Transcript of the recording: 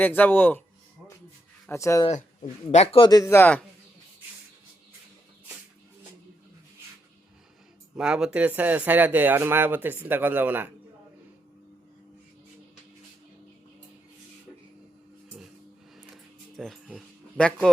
যাবো। আচ্ছা, ব্যাক কর দিদিদা। মায়াবতীর সাইরা দে, আর মায়াবতীর চিন্তা করা যাবো না। ব্যাক।